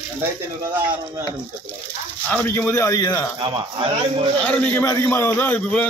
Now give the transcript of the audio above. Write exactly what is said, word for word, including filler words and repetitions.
ரெண்டாயிரத்தி ஐநூறுரூவா தான் ஆரம்பமே ஆரம்பிச்சதுல. ஆரம்பிக்கும் போதே அதிகம் தான். ஆமாம், ஆரம்பிக்கும் போதே அதிகமாக தான். இப்போ.